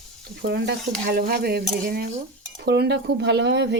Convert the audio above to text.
তো ফোড়নটা খুব ভালোভাবে ভেজে নেব। ফোড়নটা খুব ভালোভাবে।